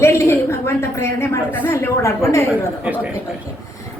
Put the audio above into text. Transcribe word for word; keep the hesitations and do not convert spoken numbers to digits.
ಎಲ್ಲಿ ಭಗವಂತ ಪ್ರೇರಣೆ ಮಾಡ್ತಾನೆ ಅಲ್ಲಿ ಓಡಾಡ್ಕೊಂಡೇ ಇರೋದು. ಅಷ್ಟೇ, ಓಕೆ, ಓಕೆ.